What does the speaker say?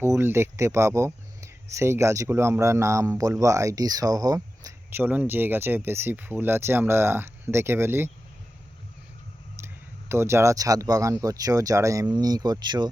ফুল দেখতে পাবো, সেই গাছগুলো আমরা নাম বলবো আইডি সহ। চলুন, যে গাছে বেশি ফুল আছে আমরা দেখে ফেলি। তো যারা ছাদ বাগান করছো, যারা এমনি করছো।